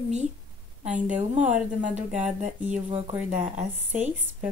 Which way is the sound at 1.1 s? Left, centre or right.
Right.